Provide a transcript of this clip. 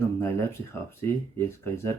Jedną z najlepszych opcji jest kajzerka.